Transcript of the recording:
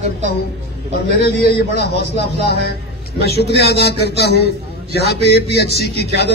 करता हूँ और मेरे लिए ये बड़ा हौसला अफजा है। मैं शुक्रिया अदा करता हूँ यहाँ पे APHC की क़यादत।